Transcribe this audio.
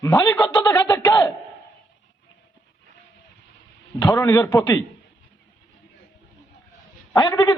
মালিকত্ব দেখাচ্ছে কে? ধরণীধর পতি। একদিকে।